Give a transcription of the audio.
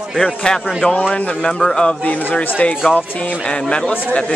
We're here with Catherine Dolan, a member of the Missouri State golf team and medalist at this